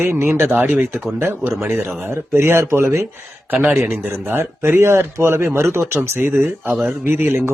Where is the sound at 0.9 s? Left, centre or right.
Centre.